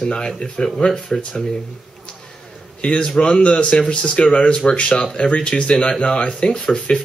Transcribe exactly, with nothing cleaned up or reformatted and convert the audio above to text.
Tonight if it weren't for Tamim. He has run the San Francisco Writers Workshop every Tuesday night now, I think for fifty.